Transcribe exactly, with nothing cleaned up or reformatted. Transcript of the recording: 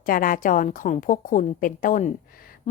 จราจรของพวกคุณ เป็นต้น